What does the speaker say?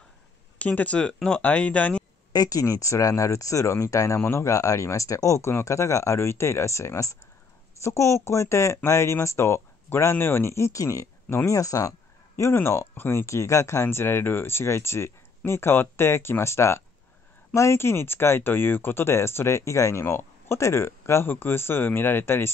近鉄の間に駅に連なる通路みたいなものがありまして、多くの方が歩いていらっしゃいます。そこを越えてまいりますと、ご覧のように一気に飲み屋さん、夜の雰囲気が感じられる市街地に変わってきました。駅に近いということで、それ以外にもホテルが複数見られたり。